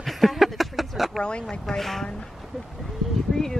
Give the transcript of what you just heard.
Look at that, how the trees are growing like right on. Tree.